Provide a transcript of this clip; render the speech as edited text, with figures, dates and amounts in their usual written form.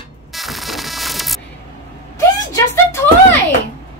This is just a toy!